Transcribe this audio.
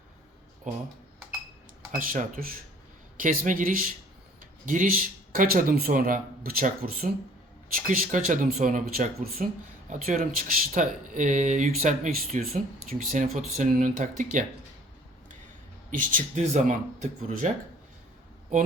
O. Aşağı tuş. Kesme giriş. Giriş kaç adım sonra bıçak vursun? Çıkış kaç adım sonra bıçak vursun? Atıyorum çıkışı yükseltmek istiyorsun. Çünkü senin fotoselinin taktik ya. İş çıktığı zaman tık vuracak.